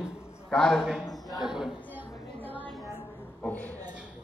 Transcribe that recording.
कहाँ रहते हैं? जयपुर में। ओके।